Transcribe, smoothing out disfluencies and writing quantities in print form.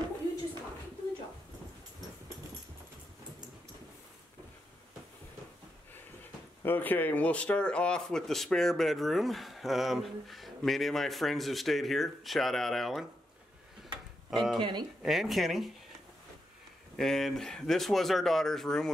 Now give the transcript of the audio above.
You just talking to the job. Okay, and we'll start off with the spare bedroom. Many of my friends have stayed here. Shout out Alan. And Kenny. And Kenny. And this was our daughter's room.